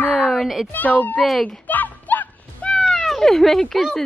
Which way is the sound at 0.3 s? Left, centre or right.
Centre.